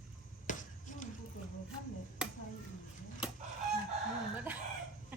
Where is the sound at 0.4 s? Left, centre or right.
Left.